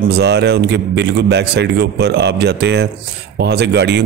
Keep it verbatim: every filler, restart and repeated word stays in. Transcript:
मज़ार है, उनके बिल्कुल बैक साइड के ऊपर आप जाते हैं, वहाँ से गाड़ियों।